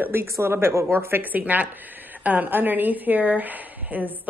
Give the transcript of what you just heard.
It leaks a little bit, but we're fixing that. Underneath here is the